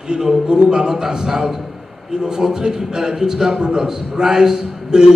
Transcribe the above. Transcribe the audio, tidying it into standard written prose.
Orumba North and South, for three critical products: rice, maize.